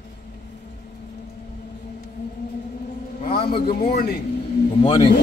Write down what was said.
Muhammad, good morning. Good morning.